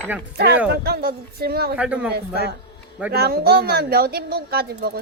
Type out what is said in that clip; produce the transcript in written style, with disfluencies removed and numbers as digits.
그냥 드세요. 자, 잠깐 나도 질문하고 싶은 게 살도 많고 있어. 말도 많고 너무 많네. 랑곰은 몇 인분까지 먹을